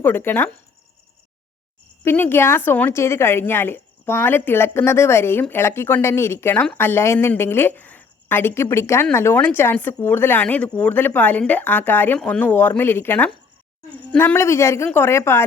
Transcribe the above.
കൊടുക്കണം. പിന്നെ gas on ചെയ്ത് കഴിഞ്ഞാൽ പാല് തിളക്കുന്നത് വരെയും ഇളക്കിക്കൊണ്ട് തന്നെ ഇരിക്കണം. അല്ല എന്നുണ്ടെങ്കിൽ അടുക്കി പിടിക്കാൻ നല്ലോണം ചാൻസ് കൂടുതലാണ്. ഇത് കൂടുതൽ പാലുണ്ട്, ആ കാര്യം ഒന്ന് ഓർമ്മയിലിരിക്കണം. നമ്മൾ വിചാരിക്കും കുറേ പാൽ.